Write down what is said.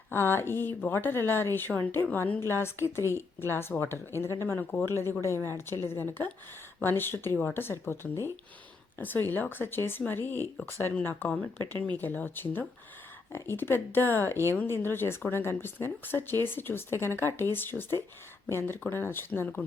ఈ వాటర్ ఎలా రేషియో అంటే 1 గ్లాస్కి 3 గ్లాస్ వాటర్. ఎందుకంటే మనం కూరలు అది కూడా ఏమి యాడ్ చేయలేదు కనుక 1:3 వాటర్ సరిపోతుంది. సో ఇలా ఒకసారి చేసి మరి ఒకసారి నాకు కామెంట్ పెట్టండి మీకు ఎలా వచ్చిందో. ఇది పెద్ద ఏముంది ఇందులో చేసుకోవడానికి అనిపిస్తుంది, కానీ ఒకసారి చేసి చూస్తే కనుక ఆ టేస్ట్ చూస్తే మీ అందరికి కూడా నచ్చుతుంది అనుకుంటున్నాను.